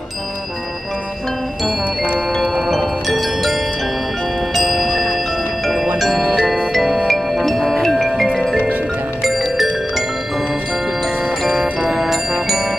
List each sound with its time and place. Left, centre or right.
2.4 s wind chime: centre
4.6 s music: centre
8.5 s music: right
11.2 s music: centre